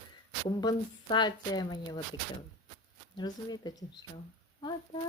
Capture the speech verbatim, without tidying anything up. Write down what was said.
Компенсація мені отаке. Розумієте, чим справа? Отак.